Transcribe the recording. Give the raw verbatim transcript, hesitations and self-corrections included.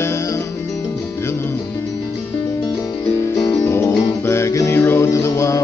Down Dillon. Old Bagany rode to the wild.